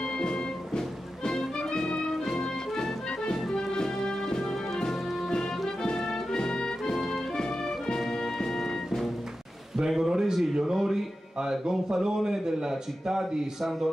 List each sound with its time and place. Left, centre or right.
0.2 s music: centre
9.8 s a sound: centre
11.4 s a man's voice: centre